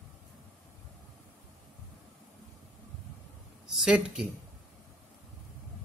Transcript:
সেটকে।